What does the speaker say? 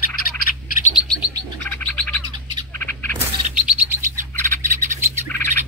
(no speech)